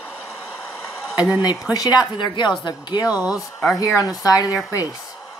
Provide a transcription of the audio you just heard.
And then they push it out through their gills. The gills are here on the side of their face.